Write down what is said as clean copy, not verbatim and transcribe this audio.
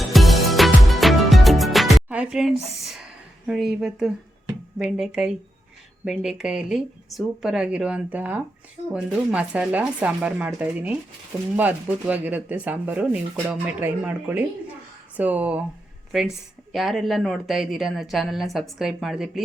Hi friends, ನೋಡಿ ಇವತ್ತು ಬೆಂಡೆಕಾಯಲ್ಲಿ ಸೂಪರಾಗಿರುವಂತಹ ಒಂದು ಮಸಾಲ ಸಾಂಬಾರು ಮಾಡ್ತಾಯಿದ್ದೀನಿ. ತುಂಬ ಅದ್ಭುತವಾಗಿರುತ್ತೆ ಸಾಂಬಾರು, ನೀವು ಕೂಡ ಒಮ್ಮೆ ಟ್ರೈ ಮಾಡ್ಕೊಳ್ಳಿ. ಸೊ ಫ್ರೆಂಡ್ಸ್, ಯಾರೆಲ್ಲ ನೋಡ್ತಾ ಇದ್ದೀರಾ ನನ್ನ ಚಾನಲ್ನ ಸಬ್ಸ್ಕ್ರೈಬ್ ಮಾಡಿದೆ, ಪ್ಲೀಸ್.